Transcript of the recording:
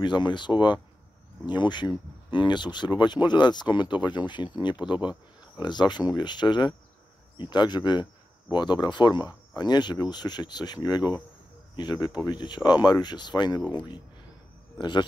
Za moje słowa, nie musi mnie subskrybować, może nawet skomentować, że mu się nie podoba, ale zawsze mówię szczerze i tak, żeby była dobra forma, a nie żeby usłyszeć coś miłego i żeby powiedzieć, o, Mariusz jest fajny, bo mówi rzeczy.